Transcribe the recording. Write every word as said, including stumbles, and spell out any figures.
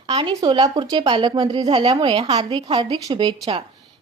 आणि सोलापूरचे पालकमंत्री झाल्यामुळे हार्दिक हार्दिक शुभेच्छा.